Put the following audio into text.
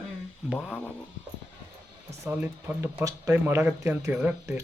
ಬಾ ಬಾ ಬಾ. ಮಸಾಲೆ ಪಡ್ಡು ಫಸ್ಟ್ ಟೈಮ್ ಮಾಡಾಕತ್ತಿ ಅಂತ ಹೇಳಿದ್ರೆ ಟೇಸ್ಟ್.